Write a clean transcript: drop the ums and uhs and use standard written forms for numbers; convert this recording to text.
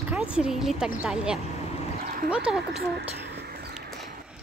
Катере или так далее. Вот так вот.